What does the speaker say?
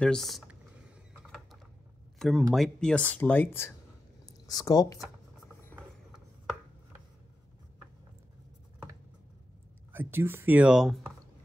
There might be a slight sculpt. I do feel